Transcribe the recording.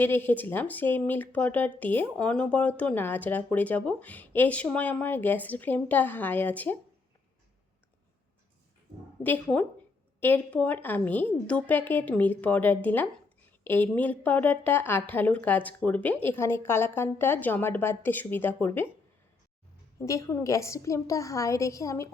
রেখেছিলাম সেই milk powder দিয়ে অনবরত নাড়াচাড়া করে যাব। এই সময় আমার গ্যাসের ফ্লেমটা হাই আছে। দেখুন, এরপর আমি 2 packet milk powder দিলাম। এই মিল্ক পাউডারটা আঠালোর কাজ করবে, এখানে কালাকাঁদটা জমাট বাঁধতে সুবিধা করবে। দেখুন, গ্যাসের ফ্লেমটা হাই রেখে আমি